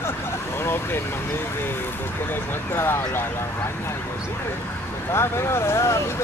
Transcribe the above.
No, que el man que le muestra la vaina y Ah, mira, ya.